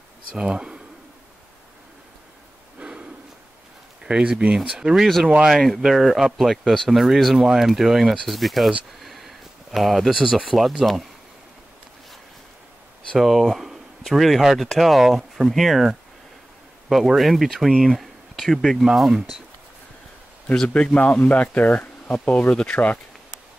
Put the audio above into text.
So crazy beans. The reason why they're up like this and the reason why I'm doing this is because this is a flood zone. So it's really hard to tell from here, but we're in between two big mountains. There's a big mountain back there up over the truck.